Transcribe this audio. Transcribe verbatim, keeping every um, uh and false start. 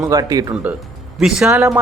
കാട്ടിയിട്ടുണ്ട്. വിശാലമായ.